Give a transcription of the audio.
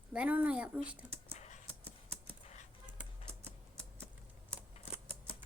Ben onu yapmıştım.